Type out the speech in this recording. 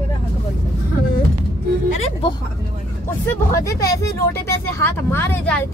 अरे उससे बहुत ही पैसे लोटे पैसे हाथ मारे जा रहे।